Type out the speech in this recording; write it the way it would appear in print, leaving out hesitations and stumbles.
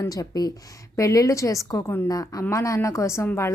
అని చెప్పి పెళ్ళిళ్ళు చేసుకోకుండా అమ్మా నాన్న కోసం వాళ్ళ.